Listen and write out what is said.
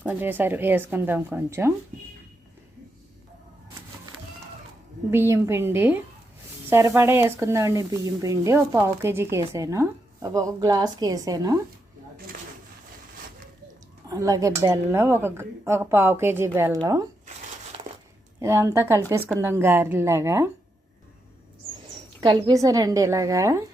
కొంచెం సరి వేసుకుందాం. కొంచెం బియ్యం పిండి సరిపడా వేసుకుందామండి. బియ్యం పిండి ఒక పావు కేజీకి వేసాను, ఒక గ్లాస్కి వేసాను. అలాగే బెల్లం ఒక పావు కేజీ బెల్లం. ఇదంతా కలిపేసుకుందాం గారెలాగా. కలిపేసానండి ఇలాగా.